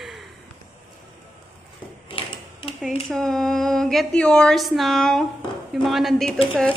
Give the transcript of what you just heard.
Okay, so get yours now. Yung mga nandito sa